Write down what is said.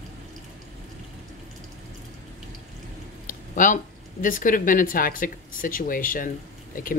Well, this could have been a toxic situation. It can